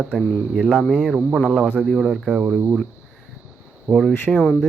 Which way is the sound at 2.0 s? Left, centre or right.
Centre.